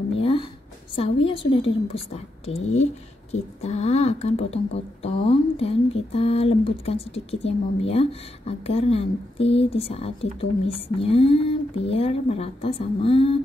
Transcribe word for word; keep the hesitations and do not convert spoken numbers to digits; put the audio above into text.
Ya, sawi yang sudah direbus tadi kita akan potong-potong dan kita lembutkan sedikit ya Mom ya, agar nanti di saat ditumisnya biar merata sama.